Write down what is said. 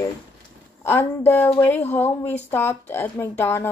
On the way home, we stopped at McDonald's.